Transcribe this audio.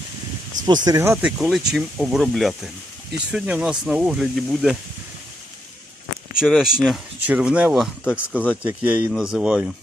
Спостерігати, коли чим обробляти. І сьогодні у нас на огляді буде черешня червнева, так сказати, як я її називаю.